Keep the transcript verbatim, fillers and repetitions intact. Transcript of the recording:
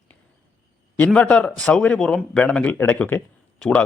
Inverter സൗകര്യപൂർവ്വം വേണമെങ്കിൽ ഇടയ്ക്കൊക്കെ ചൂടാകും.